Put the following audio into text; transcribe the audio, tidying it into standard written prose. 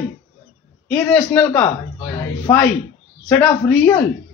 Irrational का phi, set of real.